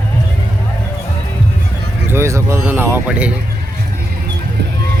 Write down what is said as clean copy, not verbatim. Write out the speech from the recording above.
જોઈ શકો છો, નાવા પડે છે.